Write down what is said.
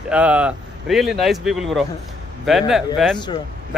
Really nice people, bro. When